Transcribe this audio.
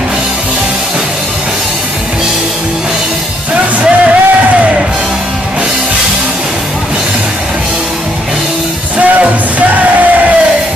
Succes!